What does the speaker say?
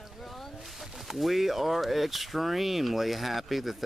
We are extremely happy that